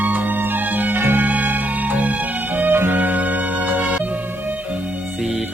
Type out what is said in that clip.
สี่